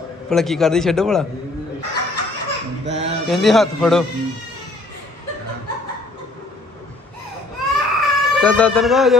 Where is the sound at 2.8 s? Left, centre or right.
Right.